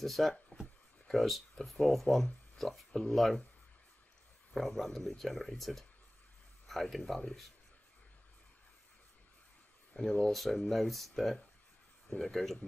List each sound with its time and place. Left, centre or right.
0.0 s speech: centre
2.5 s a sound: centre
2.9 s speech: centre
4.6 s speech: centre
9.9 s speech: left
10.3 s speech: centre